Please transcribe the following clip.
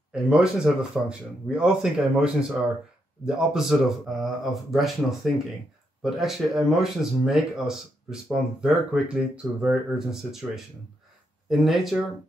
Emotions have a function. We all think emotions are the opposite of rational thinking, but actually emotions make us respond very quickly to a very urgent situation. In nature,